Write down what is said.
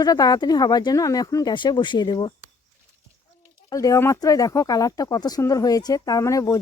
ওটা তাড়াতাড়ি হবার জন্য আমি এখন গ্যাসে বসিয়ে দেবো। দেওয়া মাত্রই দেখো কালারটা কত সুন্দর হয়েছে, তার মানে।